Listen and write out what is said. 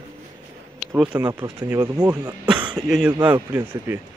Просто-напросто невозможно. Я не знаю, в принципе.